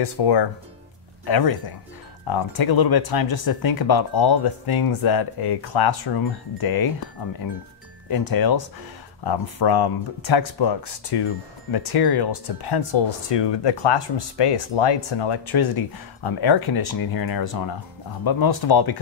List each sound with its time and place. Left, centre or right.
0.0 s speech: left
8.1 s speech: left